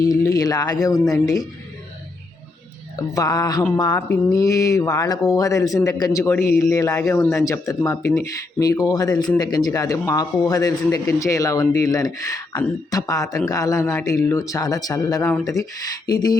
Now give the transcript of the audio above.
ఇల్లు ఇలాగే ఉందండి. మా పిన్ని వాళ్ళకు ఊహ తెలిసిన దగ్గర నుంచి కూడా ఈ ఇల్లు ఇలాగే ఉందని చెప్తుంది మా పిన్ని. మీకు ఊహ తెలిసిన దగ్గర నుంచి కాదు, మాకు ఊహ తెలిసిన దగ్గర నుంచే ఇలా ఉంది ఇల్లు అని. అంత పాతకాలం నాటి ఇల్లు, చాలా చల్లగా ఉంటుంది ఇది.